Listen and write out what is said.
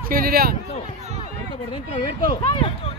Alberto, por dentro, Alberto.